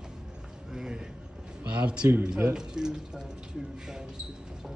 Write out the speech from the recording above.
Alright. 5 2, yep. 2 times 2 times 2 times.